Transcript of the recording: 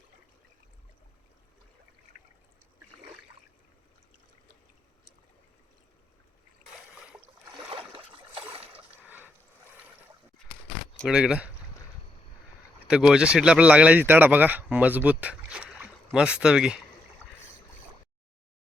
इकडे इकडं इथं गोळच्या शीटला आपल्याला लागला जिताडा बघा, मजबूत मस्तपैकी.